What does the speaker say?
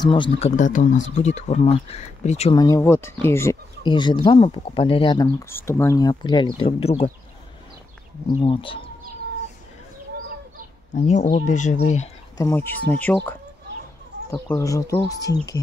Возможно, когда-то у нас будет хурма. Причем они вот, и же два мы покупали рядом, чтобы они опыляли друг друга. Вот. Они обе живые. Это мой чесночок. Такой уже толстенький.